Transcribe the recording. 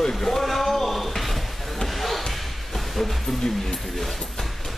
Играть, но вот другим не интересно.